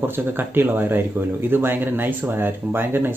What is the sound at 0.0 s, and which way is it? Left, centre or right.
A man's voice, right.